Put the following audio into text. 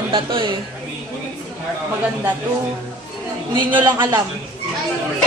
Maganda to eh. Maganda to. Hindi nyo lang alam.